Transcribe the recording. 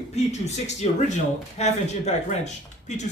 P260 original half-inch impact wrench.